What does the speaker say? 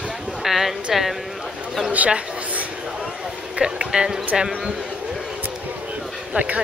And I'm the chef's cook, and like kind